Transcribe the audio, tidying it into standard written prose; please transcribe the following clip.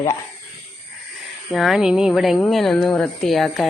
ഞാനിനി ഇവിടെ എങ്ങനൊന്ന് വൃത്തിയാക്കാൻ.